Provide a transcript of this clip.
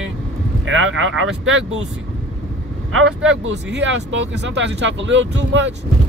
And I respect Boosie. I respect Boosie. He outspoken. Sometimes he talk a little too much.